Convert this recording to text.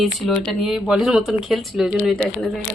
নিয়েছিল, এটা নিয়ে বলের মতন খেলছিল, ওই জন্য এটা এখানে রয়ে গেল।